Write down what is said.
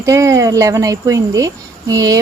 అయితే 11 అయిపోయింది. ఏ